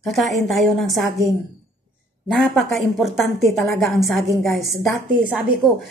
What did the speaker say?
Kakain tayo ng saging. Napaka-importante talaga ang saging, guys. Dati, sabi ko,